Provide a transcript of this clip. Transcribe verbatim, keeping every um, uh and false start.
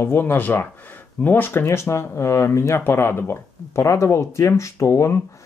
Ножа. Нож, конечно, меня порадовал. Порадовал тем, что он